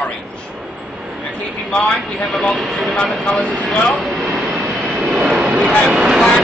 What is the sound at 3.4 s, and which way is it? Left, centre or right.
Speech, right.